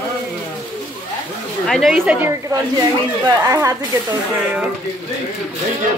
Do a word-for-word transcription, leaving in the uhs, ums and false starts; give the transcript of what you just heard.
I know you said you were good on jammies, but I had to get those for you.